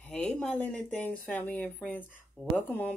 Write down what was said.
Hey, my Linen Things family and friends, welcome on.